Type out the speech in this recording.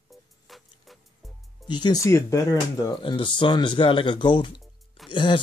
You can see it better in the sun. It's got like a gold. It has